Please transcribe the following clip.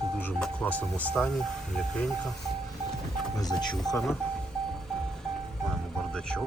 В дуже класному стані, м'якенька, не зачухана. Маємо бардачок.